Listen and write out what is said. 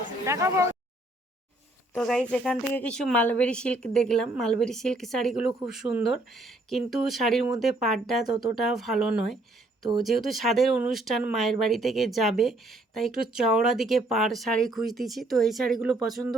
দেখাবো। তো গাইস, এখান থেকে কিছু মালবেরি সিল্ক দেখলাম। মালবেরি সিল্ক শাড়িগুলো খুব সুন্দর, কিন্তু শাড়ির মধ্যে পাড়টা ততটা ভালো নয়। তো যেহেতু স্বাদের অনুষ্ঠান, মায়ের বাড়ি থেকে যাবে, তাই একটু চওড়া দিকে পাড় শাড়ি খুঁজতেছি। তো এই শাড়িগুলো পছন্দ।